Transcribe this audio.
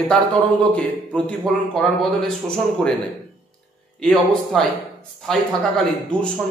বেতার তরঙ্গকে প্রতিফলন করার বদলে শোষণ করে নেয়। এই অবস্থায় স্থায়ী থাকাকালীন দূর।